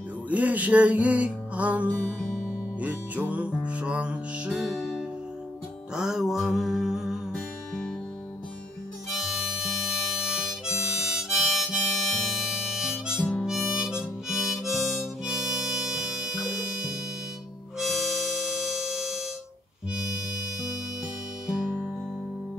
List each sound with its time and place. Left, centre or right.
0.3 s music: right
4.6 s music: centre
5.9 s a sound: centre
7.3 s music: centre
9.1 s harmonica: centre
13.2 s harmonica: centre
13.5 s harmonica: centre